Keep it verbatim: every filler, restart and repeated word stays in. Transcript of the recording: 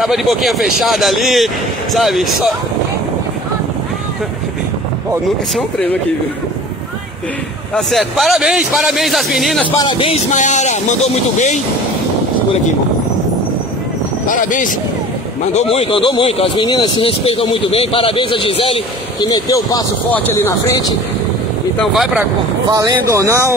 Tava de boquinha fechada ali, sabe? Só... Ó, nunca só um treino aqui, viu? Tá certo. Parabéns, parabéns às meninas, parabéns, Maiara, mandou muito bem. Segura aqui, irmão. Parabéns, mandou muito, andou muito. As meninas se respeitam muito bem. Parabéns a Gisele, que meteu o passo forte ali na frente. Então vai pra valendo ou não.